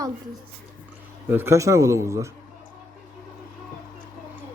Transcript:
Aldı. Evet, kaç tane balonumuz var?